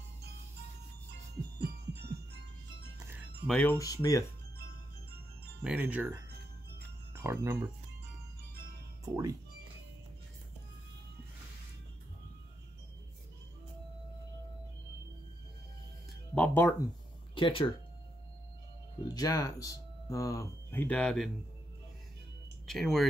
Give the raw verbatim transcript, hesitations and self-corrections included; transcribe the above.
Mayo Smith, manager, card number forty. Bob Barton, catcher for the Giants. Uh, he died in January.